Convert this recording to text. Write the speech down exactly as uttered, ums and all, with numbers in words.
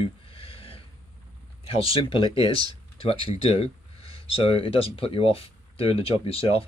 How simple it is to actually do, so it doesn't put you off doing the job yourself.